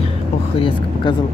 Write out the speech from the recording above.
Ох, резко показал.